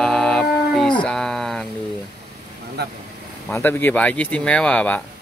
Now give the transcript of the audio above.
Pisan. Mantap. Mantap iki, Pak. Iki istimewa, Pak.